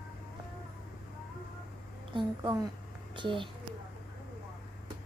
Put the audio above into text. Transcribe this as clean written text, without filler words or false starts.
ตั้งกล้อง โอเค